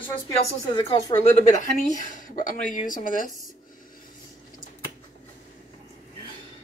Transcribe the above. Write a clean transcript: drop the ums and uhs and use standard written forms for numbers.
This recipe also says it calls for a little bit of honey, but I'm going to use some of this.